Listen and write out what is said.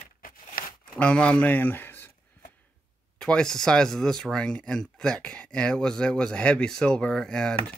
I mean, twice the size of this ring and thick. And it was a heavy silver, and